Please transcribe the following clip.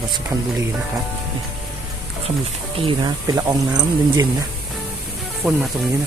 วัดสุพรรณบุรีนะครับนี่ เขามีฟอกกี้นะ เป็นละอองน้ำเย็นๆนะ พ่นมาตรงนี้นะ